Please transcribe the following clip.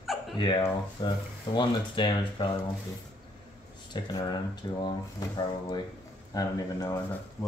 Yeah, well, the one that's damaged probably won't be sticking around too long. We'll probably, I don't even know.